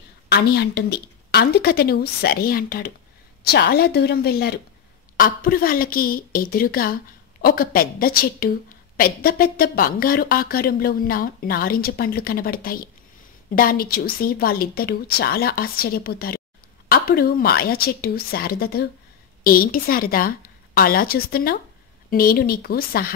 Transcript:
అని అంటుంది. అందుకతను సరే అంటాడు. చాలా దూరం వెళ్లారు. అప్పుడు వాళ్ళకి ఎదురుగా ఒక పెద్ద చెట్టు, పెద్ద పెద్ద బంగారు ఆకారంలో ఉన్న నారింజ పండ్లు కనబడతాయి. దాన్ని చూసి వాళ్ళిద్దరూ చాలా ఆశ్చర్యపోతారు. అప్పుడు మాయా చెట్టు శారదతో, ఏంటి శారద అలా చూస్తున్నావు? నేను నీకు సహాయం